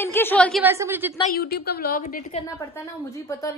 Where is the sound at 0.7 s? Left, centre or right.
Centre.